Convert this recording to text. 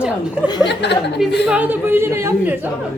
Biz bu arada böyle şeyler yapmıyoruz ama.